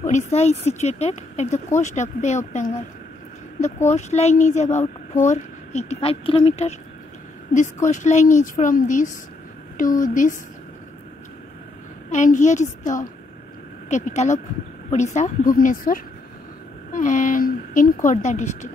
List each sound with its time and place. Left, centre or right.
0.0 s a child's voice: left
3.9 s a child's voice: left
12.1 s a child's voice: left